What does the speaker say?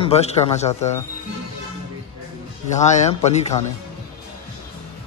भ्रष्ट करना चाहता है। यहाँ आए हैं पनीर खाने।